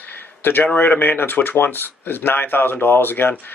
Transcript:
The generator maintenance, which once is $9,000 again.